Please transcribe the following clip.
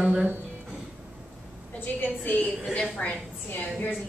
Younger. But you can see the difference, you know, here's a